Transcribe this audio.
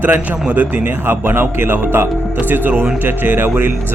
मित्रांच्या मदतीने हा बनाव केला होता. तसेच रोहनच्या चेहऱ्यावरील.